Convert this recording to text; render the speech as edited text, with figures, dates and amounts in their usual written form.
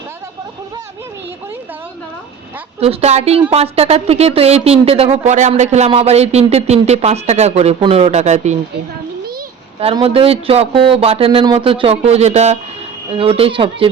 তো স্টার্টিং 5 টাকার থেকে। তো এই তিনটে দেখো, পরে আমরা খেলাম আবার এই তিনটে, তিনটে 5 টাকা করে, 15 টাকায় তিনটে। তার মধ্যে ওই চকো বাটনের মতো চকো যেটা, ওটাই সবচেয়ে।